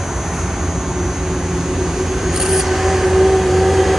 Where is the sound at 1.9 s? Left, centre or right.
Centre.